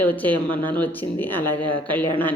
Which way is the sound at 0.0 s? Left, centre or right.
Centre.